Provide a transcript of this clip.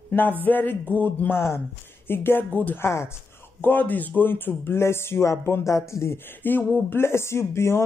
Na very good man. He get good heart. God is going to bless you abundantly. He will bless you beyond.